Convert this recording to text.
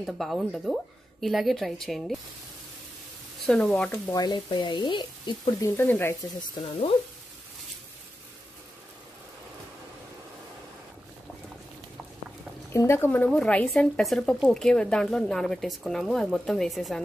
అంత బాగుండదు, ఇలాగే ట్రై చేయండి. సో నా వాటర్ బాయిల్ అయిపోయాయి. ఇప్పుడు దీంట్లో నేను రైస్ వేసేస్తున్నాను. ఇందాక మనము రైస్ అండ్ పెసరపప్పు ఒకే దాంట్లో నానబెట్టేసుకున్నాము, అది మొత్తం వేసేసాను.